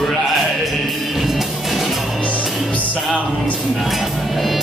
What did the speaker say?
Right. Don't sleep sound tonight.